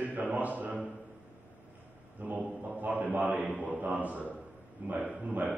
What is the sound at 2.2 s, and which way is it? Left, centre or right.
A man's voice, right.